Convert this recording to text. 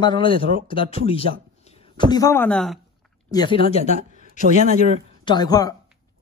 把这老铁头给它处理一下。处理方法呢也非常简单，首先呢就是找一块。